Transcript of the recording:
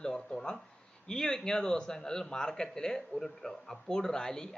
ഓർത്തോണം, ഈ ഇങ്ങനെ ദിവസങ്ങളിൽ മാർക്കറ്റിൽ ഒരു അപ്വേർഡ് റാലി.